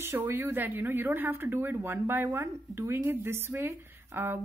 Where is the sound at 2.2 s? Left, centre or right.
Right.